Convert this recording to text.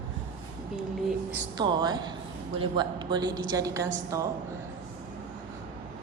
Bilik store eh. Boleh dijadikan store.